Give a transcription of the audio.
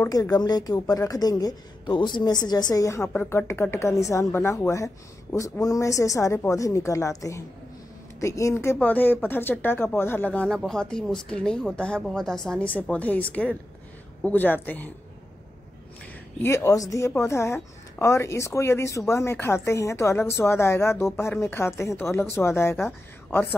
के गमले के ऊपर रख देंगे तो उसमें से जैसे यहाँ पर कट कट का निशान बना हुआ है, उनमें से सारे पौधे निकल आते हैं। तो इनके पौधे, पत्थरचट्टा का पौधा लगाना बहुत ही मुश्किल नहीं होता है, बहुत आसानी से पौधे इसके उग जाते हैं। ये औषधीय पौधा है और इसको यदि सुबह में खाते हैं तो अलग स्वाद आएगा, दोपहर में खाते हैं तो अलग स्वाद आएगा और।